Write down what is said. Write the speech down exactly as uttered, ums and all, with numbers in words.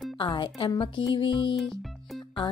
I am a kiwi.